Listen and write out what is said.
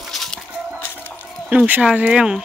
ꯅꯨꯡꯁꯥꯁꯦ ꯌꯦꯡꯉꯨ꯫